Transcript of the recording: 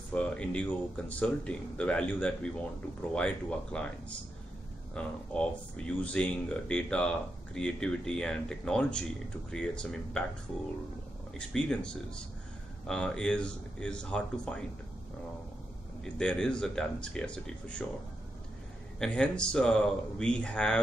Indigo Consulting, the value that we want to provide to our clients of using data, creativity, and technology to create some impactful experiences is hard to find. There is a talent scarcity for sure. And hence, we have